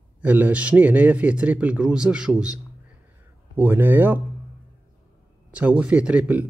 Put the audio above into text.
الشني هنايا فيه triple grouser shoes، وهنايا تا هو فيه triple.